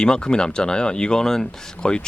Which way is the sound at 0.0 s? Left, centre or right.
Centre.